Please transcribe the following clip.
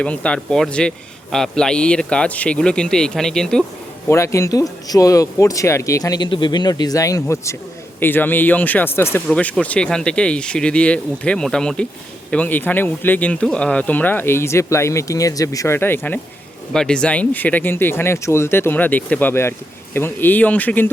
এবং তারপর যে প্লাইয়ের কাজ সেগুলো কিন্তু এইখানে কিন্তু ওরা কিন্তু করছে আর কি। এখানে কিন্তু বিভিন্ন ডিজাইন হচ্ছে। এই যে আমি এই অংশে আস্তে আস্তে প্রবেশ করছি এখান থেকে এই সিঁড়ি দিয়ে উঠে মোটামুটি, এবং এখানে উঠলে কিন্তু তোমরা এই যে প্লাই মেকিংয়ের যে বিষয়টা এখানে বা ডিজাইন, সেটা কিন্তু এখানে চলতে তোমরা দেখতে পাবে আর কি। এবং এই অংশে কিন্তু।